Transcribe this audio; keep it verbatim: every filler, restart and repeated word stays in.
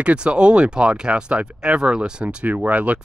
It's the only podcast I've ever listened to where I look